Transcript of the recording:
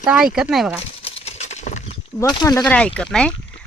तर ऐकत नाही बघा, बस म्हणलं तरी ऐकत नाही.